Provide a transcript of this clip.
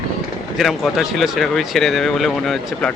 যেরকম কথা ছিল সেরকমই ছেড়ে দেবে বলে মনে হচ্ছে।